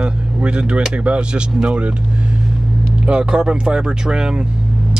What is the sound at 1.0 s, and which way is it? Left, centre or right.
Speech, right.